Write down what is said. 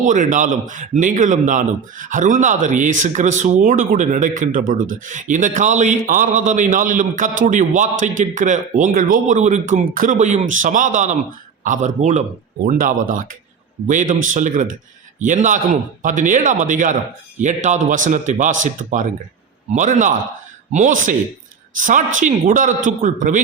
ஒவ்வொரு நாளும் நீங்களும் நானும் அருள்நாதர் இயேசு கிறிஸ்துவோடு கூட நடக்கின்ற பொழுது, இந்த காலை ஆராதனை நாளிலும் கர்த்தருடைய வார்த்தை கேட்கிற உங்கள் ஒவ்வொருவருக்கும் கிருபையும் சமாதானம் அவர் மூலம் உண்டாவதாக. வேதம் சொல்லுகிறது. எண்ணாகமம் 17ஆம் அதிகாரம் 8வது வசனத்தை வாசித்து பாருங்கள். மறுநாள் மோசே சாட்சியின் கூடாரத்துக்குள்.